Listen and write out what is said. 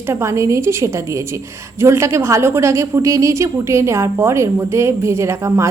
বানিয়ে নিয়েছি সেটা দিয়েছি। ঝোলটাকে ভালো করে আগে ফুটিয়ে নিয়েছি। ফুটিয়ে নেওয়ার পর এর মধ্যে ভেজে রাখা মাছ।